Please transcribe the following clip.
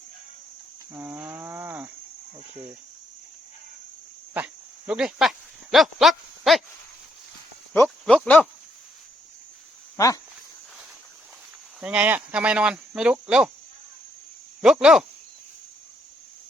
โอเค ไป ลุกดิ ไป เร็ว ลุก ไป ลุก ลุก เร็ว มา ยังไงเนี่ย ทำไมนอน ไม่ลุก เร็ว ลุก เร็ว